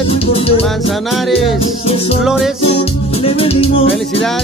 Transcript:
Manzanares Flores. Felicidades.